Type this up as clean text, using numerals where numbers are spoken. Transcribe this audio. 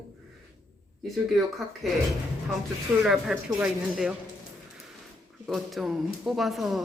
미술교육학회 다음 주 토요일 날 발표가 있는데요. 그거 좀 뽑아서.